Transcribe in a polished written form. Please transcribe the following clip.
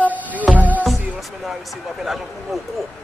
Jere may mesye, yon semèn nan mesye, nou fè lajan kou loko.